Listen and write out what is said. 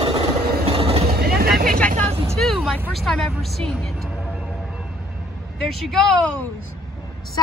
And MPH 9002, my first time ever seeing it. There she goes.